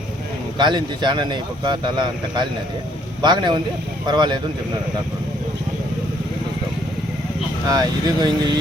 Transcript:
కాలింది చాలానే, ఈ పక్క తల అంతా కాలినది. బాగానే ఉంది, పర్వాలేదు అని చెప్పినారు డాక్టర్. చూస్తాం. ఇది ఇంక.